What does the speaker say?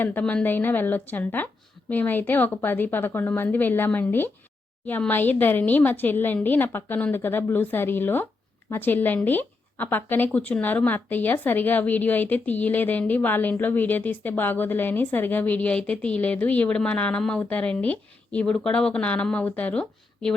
ఎంతమంది అయినా వెళ్ళొచ్చంట. మేమైతే ఒక 10-11 మంది వెళ్ళామండి. ఈ అమ్మాయి ధరణి మా చెల్లండి. నా పక్కన ఉంది కదా బ్లూ శారీలో, మా చెల్లండి. ఆ పక్కనే కూర్చున్నారు మా అత్తయ్య. సరిగా వీడియో అయితే తీయలేదండి, వాళ్ళ ఇంట్లో వీడియో తీస్తే బాగోదులేని సరిగా వీడియో అయితే తీయలేదు. ఈవిడ మా నానమ్మ అవుతారండి. ఈవిడ కూడా ఒక నానమ్మ అవుతారు. ఈవిడ.